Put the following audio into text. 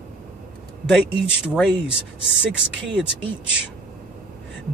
They each raised 6 kids each.